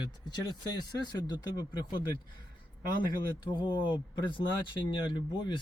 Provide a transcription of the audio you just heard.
І через цей всесвіт до тебе приходять ангели твого призначення, любові.